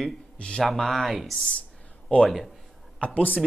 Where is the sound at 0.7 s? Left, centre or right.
Centre.